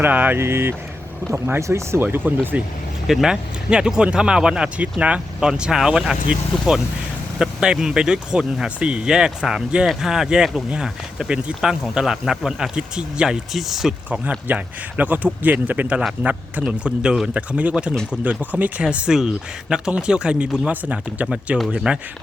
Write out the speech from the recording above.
ร ดอกไม้สวยๆทุกคนดูสิ เห็นไหมเนี่ยทุกคนถ้ามาวันอาทิตย์นะ ตอนเช้าวันอาทิตย์ทุกคนจะเต็มไปด้วยคนค่ะสี่แยกสามแยกห้าแยกตรงนี้ค่ะจะเป็นที่ตั้งของตลาดนัดวันอาทิตย์ที่ใหญ่ที่สุดของหาดใหญ่ แล้วก็ทุกเย็นจะเป็นตลาดนัดถนนคนเดิน แต่เขาไม่เรียกว่าถนนคนเดินเพราะเขาไม่แคร์สื่อ นักท่องเที่ยวใครมีบุญวาสนาถึงจะมาเจอเห็นไหม